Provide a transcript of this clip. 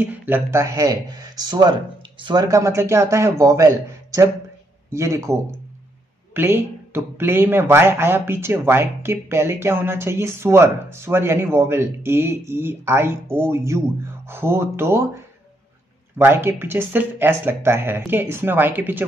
लगता है। स्वर, स्वर का मतलब क्या होता है? वॉवेल। जब ये देखो प्ले, तो प्ले में वाई आया पीछे, वाई के पहले क्या होना चाहिए? स्वर, स्वर यानी vowel A E I O U हो तो वाई के पीछे सिर्फ एस लगता है, ठीक है। इसमें वाई के पीछे।